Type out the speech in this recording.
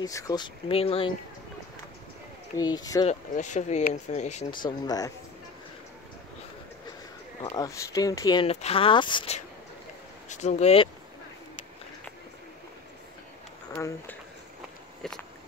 East Coast Main Line. There should be information somewhere. I've streamed here in the past. Still great. And it's